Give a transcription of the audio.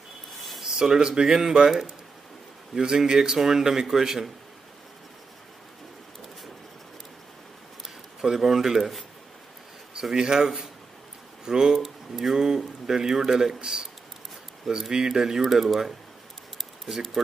So let us begin by using the x momentum equation for the boundary layer. So we have rho u del u del x plus v del u del y is equal